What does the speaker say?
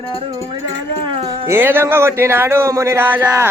ఏ దొంగ కొట్టినాడు మునిరాజా.